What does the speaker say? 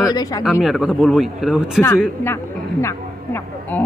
আমি একটা কথা বলবোই, সেটা হচ্ছে যে না না না।